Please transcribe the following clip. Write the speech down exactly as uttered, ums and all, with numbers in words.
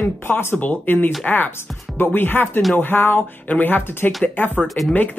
Possible in these apps, but we have to know how, and we have to take the effort and make